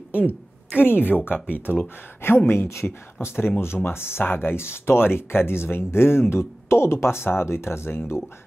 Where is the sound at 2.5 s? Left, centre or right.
Left.